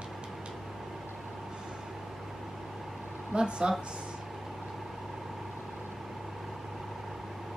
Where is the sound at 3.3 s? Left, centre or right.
Centre.